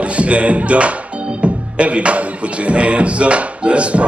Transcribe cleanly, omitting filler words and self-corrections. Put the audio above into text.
Stand up. Everybody put your hands up. Let's party.